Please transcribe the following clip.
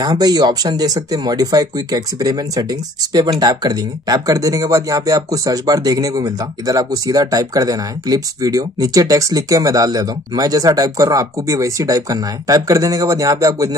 यहाँ पे ये ऑप्शन देख सकते हैं modify quick experiment settings, इस पे अपन टैप कर देंगे। टैप कर देने के बाद यहाँ पे आपको सर्च बार देखने को मिलता, इधर आपको सीधा टाइप कर देना है क्लिप्स वीडियो। नीचे टेक्स्ट लिख के मैं डाल देता हूँ, मैं जैसा टाइप कर रहा हूँ आपको भी वैसे टाइप करना है। टाइप कर देने के बाद यहाँ पे आपको इतने